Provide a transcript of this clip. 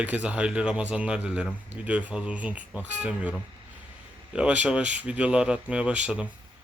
Herkese hayırlı Ramazanlar dilerim. Videoyu fazla uzun tutmak istemiyorum. Yavaş yavaş videolar atmaya başladım.